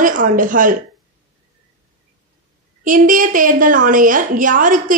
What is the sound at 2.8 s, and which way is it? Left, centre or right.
A woman's voice, right.